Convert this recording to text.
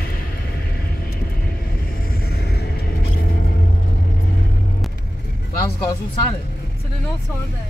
رمز کارت چنده؟ 49 14.